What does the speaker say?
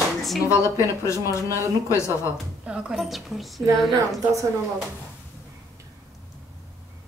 Não vale a pena pôr as mãos no coisa, vale? Não, Podes pôr. Não, está só não vale.